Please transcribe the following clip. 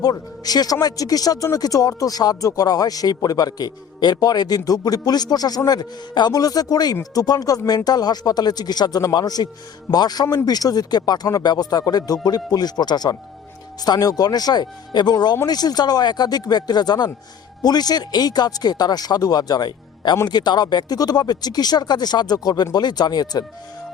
সে সময় চিকিৎসার জন্য কিছু অর্থ সাহায্য করা হয় সেই পরিবারকে। এরপর এদিন ধূপগুড়ি পুলিশ প্রশাসনের অ্যাম্বুলেন্সে করেই তুফানগঞ্জ মেন্টাল হাসপাতালে চিকিৎসার জন্য মানসিক ভারসাম্যহীন বিশ্বজিৎকে পাঠানোর ব্যবস্থা করে ধূপগুড়ি পুলিশ প্রশাসন। স্থানীয় গণেশ রায় এবং রমণীশীল ছাড়াও একাধিক ব্যক্তিরা জানান, পুলিশের এই কাজকে তারা সাধুবাদ জানায়। এমনকি তারা ব্যক্তিগতভাবে চিকিৎসার কাজে সাহায্য করবেন বলে জানিয়েছেন।